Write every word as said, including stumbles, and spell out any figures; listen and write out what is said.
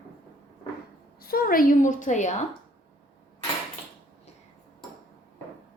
Sonra yumurtaya.